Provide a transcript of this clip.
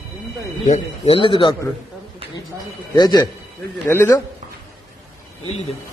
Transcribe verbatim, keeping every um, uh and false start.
A- ಎಲ್ಲಿದು doctor? ಏಜೆ, ಎಲ್ಲಿದು? ಎಲ್ಲಿದೆ?